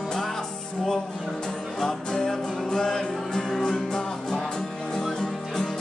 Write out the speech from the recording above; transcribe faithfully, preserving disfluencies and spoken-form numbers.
I swore I'd never let you in my heart.